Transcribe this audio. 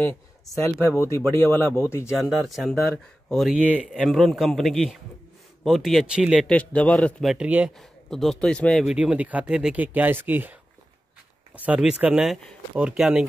Self है, बहुत ही बढ़िया वाला, बहुत ही जानदार शानदार। और ये एमरॉन कंपनी की बहुत ही अच्छी लेटेस्ट ज़बरदस्त बैटरी है। तो दोस्तों इसमें वीडियो में दिखाते हैं, देखिए क्या इसकी सर्विस करना है और क्या नहीं।